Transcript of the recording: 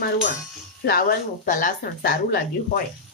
મારું આ ફ્લાવરનું તલાસણ સારું લાગ્યું હોય.